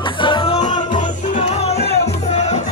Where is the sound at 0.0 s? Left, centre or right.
Centre.